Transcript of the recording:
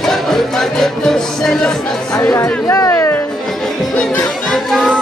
Ay, ay, ay.